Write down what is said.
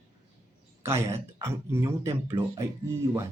Kaya't ang inyong templo ay iiwan.